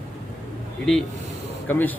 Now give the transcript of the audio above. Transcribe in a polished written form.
ಇಡೀ ಕಮಿಷನರ್.